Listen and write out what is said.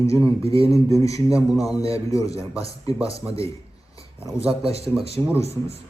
Oyuncunun bileğinin dönüşünden bunu anlayabiliyoruz. Yani basit bir basma değil. Yani uzaklaştırmak için vurursunuz.